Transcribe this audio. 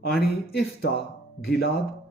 आणि इफ्ता गिलाद.